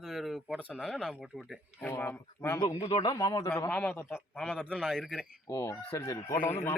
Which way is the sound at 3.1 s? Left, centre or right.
Left.